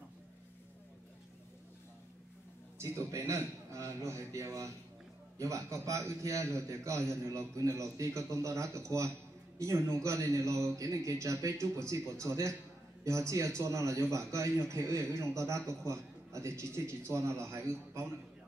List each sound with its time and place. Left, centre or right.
2.8 s a man's voice: right